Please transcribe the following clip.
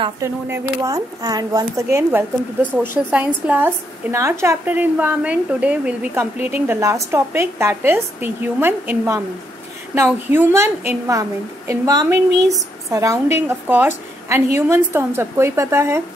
Afternoon everyone, and once again welcome to the social science class. In our chapter environment, today we'll be completing the last topic, that is the human environment. Now human environment. Environment means surrounding, of course, and humans तो हम सबको ही पता है।